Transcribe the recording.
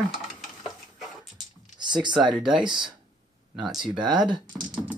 Six-sided dice, not too bad.